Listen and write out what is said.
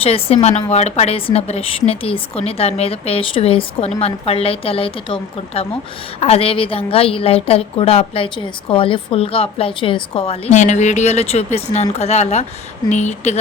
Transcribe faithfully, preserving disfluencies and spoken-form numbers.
చేసి మనం వాడి పడేసిన బ్రష్ని తీసుకొని దాని మీద పేస్ట్ వేసుకొని మన పళ్ళు అయితే ఎలా అయితే తోముకుంటామో అదే విధంగా ఈ లైటర్ కూడా అప్లై చేసుకోవాలి. ఫుల్గా అప్లై చేసుకోవాలి. నేను వీడియోలో చూపిస్తున్నాను కదా, అలా నీట్గా.